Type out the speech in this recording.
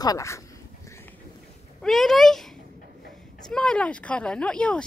Collar. Really? It's Milo's collar, not yours.